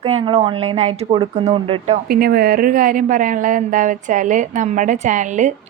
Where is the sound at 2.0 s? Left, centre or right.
Right.